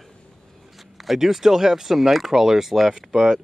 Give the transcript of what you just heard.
I do still have some night crawlers left, but